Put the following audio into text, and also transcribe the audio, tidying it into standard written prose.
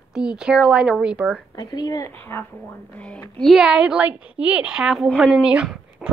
The Carolina Reaper. I could even eat half of one, I think. Yeah, like, he ate half of one and he.